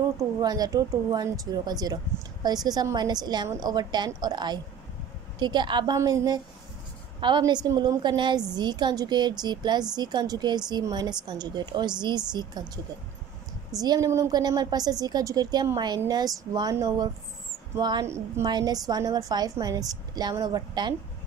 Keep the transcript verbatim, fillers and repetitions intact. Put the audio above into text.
Two two one जा to, to one zero का zero और इसके साथ minus eleven over ten और आई। ठीक है, अब हम इसमें अब हमने इसमें मालूम करना है z conjugate, z plus z conjugate, z minus conjugate और जी जी कंजुगेट। जी हमने मालूम करना है, हमारे पास है जी कंजुगेट क्या है minus one over one minus one over five minus eleven over ten।